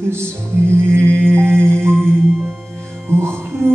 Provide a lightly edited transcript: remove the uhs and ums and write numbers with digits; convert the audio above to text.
Is U, hoe groot.